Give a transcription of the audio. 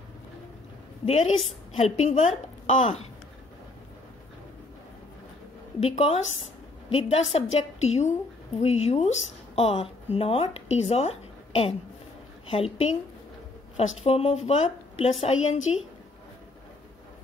There is helping verb are. Because with the subject you, we use are, not is or am. Helping, first form of verb plus ing.